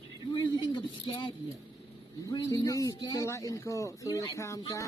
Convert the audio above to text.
You really think I'm scared of you? I'm really not You need to let scared of you. him go so he'll calm down.